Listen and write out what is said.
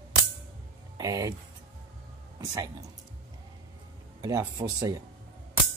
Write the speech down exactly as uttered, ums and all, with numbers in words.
Eita. Não sai não. Olha a força aí, ó.